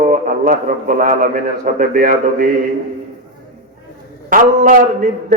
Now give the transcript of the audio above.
আল্লাহ রাব্বুল আলামিনের সাথে বেয়াদবি। আল্লাহর নির্দেশ।